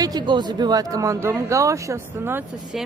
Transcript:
Третий гол забивает команда МГАО, счет становится